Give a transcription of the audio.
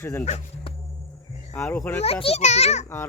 সিজনটা। আর ওখানে একটা আছে ফোর সিজন। আর।